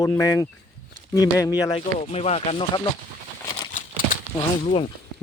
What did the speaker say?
นแมง มีแมงมีอะไรก็ไม่ว่ากันเนาะครับเนาะ เอาล่วง